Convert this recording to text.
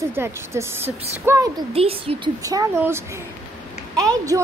That you to subscribe to these YouTube channels and join.